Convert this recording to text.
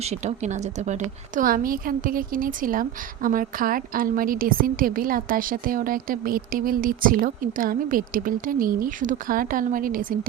সেটাও কেনা যেতে পারে। তো আমি এখান থেকে কিনেছিলাম আমার খাট, আলমারি, ড্রেসিং টেবিল, আর তার সাথে ওরা একটা বেড টেবিল দিচ্ছিল, কিন্তু আমি বেড টেবিলটা নিইনি, শুধু খাট, আলমারি, ড্রেসিং।